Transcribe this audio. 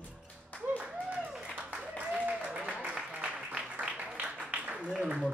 A little more.